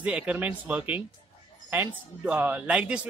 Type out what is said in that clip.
The Ackermann's working. Hence, like this.